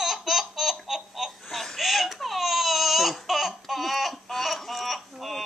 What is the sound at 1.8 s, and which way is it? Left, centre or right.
Baby cry, centre.